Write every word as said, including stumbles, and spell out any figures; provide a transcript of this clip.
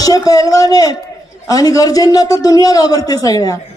असे पैलवान आहेत आणि गर्जेंना तर दुनिया घाबरते सगळ्या.